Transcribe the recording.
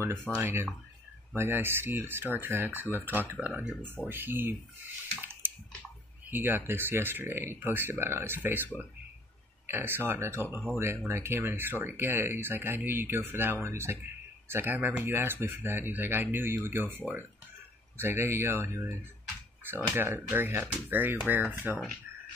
To find, and my guy Steve at Star Treks, who I've talked about on here before, he got this yesterday and he posted about it on his Facebook. And I saw it and I told him to hold it. And when I came in the store to get it, he's like, I knew you'd go for that one. He's like, I remember you asked me for that. And he's like, I knew you would go for it. He's like, there you go, anyways. So I got it. Very happy. Very rare film.